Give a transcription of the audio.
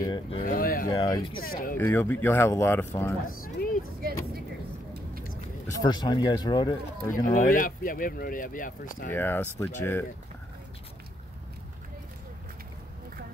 Dude. Oh, yeah. Yeah, you'll have a lot of fun. Sweet. It's the first time you guys rode it? Are you gonna ride it? Yeah, we haven't rode it yet, but yeah, first time. Yeah, it's legit.